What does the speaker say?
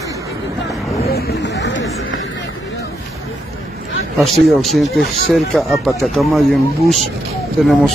Pasillo Occidente, cerca a Patacamayo en bus tenemos.